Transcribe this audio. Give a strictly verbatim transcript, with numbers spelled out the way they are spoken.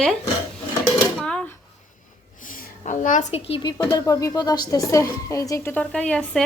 মা আল্লাহ, আজকে কি বিপদের পর বিপদ আসতেছে। এই যে একটু তরকারি আছে।